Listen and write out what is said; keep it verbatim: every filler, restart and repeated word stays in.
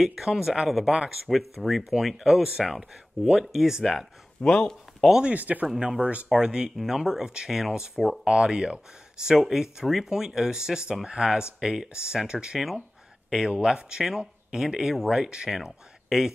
It comes out of the box with three point oh sound. What is that? Well, all these different numbers are the number of channels for audio. So a three point oh system has a center channel, a left channel, and a right channel. A